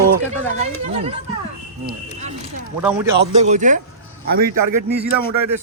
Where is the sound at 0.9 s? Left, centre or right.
Right.